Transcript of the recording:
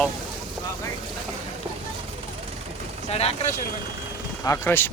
1150 रुपये. 1100.